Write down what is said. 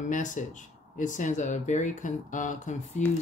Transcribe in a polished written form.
Message. It sends a very confusing.